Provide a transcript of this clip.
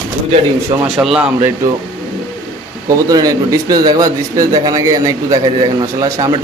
দুইটা ডিম সহ মাশাআল্লাহ। আমরা একটু কবুতর এনে একটু ডিসপ্লে দেখাবো, ডিসপ্লে দেখার আগে এনে একটু দেখাই দিয়ে দেখেন মাশাআল্লাহ। সামনে।